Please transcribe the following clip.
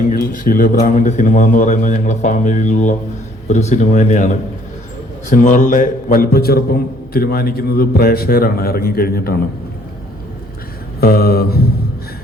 Sheelu എബ്രഹാമിന്റെ cinema എന്ന് പറയുന്നത് ഞങ്ങളെ ഫാമിലിയിലുള്ള ഒരു സിനിമ തന്നെയാണ്. സിനിമകളുടെ വലിപ്പച്ചെറുപ്പം തീരുമാനിക്കുന്നത് പ്രേക്ഷകരാണ്, ഇറങ്ങിക്കഴിഞ്ഞിട്ടാണ്.